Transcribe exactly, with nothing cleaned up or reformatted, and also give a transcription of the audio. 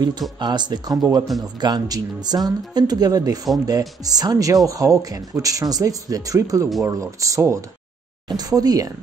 To us the combo weapon of Gan Jin Zan, and together they form the Sanjiao Haoken, which translates to the Triple Warlord Sword. And for the end,